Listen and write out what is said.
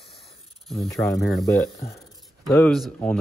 And then try them here in a bit. Those on